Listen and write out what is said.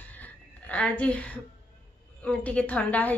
ଆଜି ଟିକେ ଥଣ୍ଡା।